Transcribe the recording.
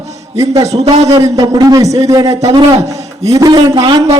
இந்த சுதாகர் இந்த முடிவை செய்தேனே தவிர இதிலே நான்.